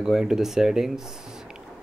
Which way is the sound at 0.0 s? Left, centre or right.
Centre.